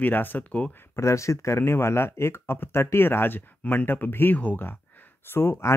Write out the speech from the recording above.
विरासत को प्रदर्शित करने वाला एक अपतटीय राज मंडप भी होगा। सो।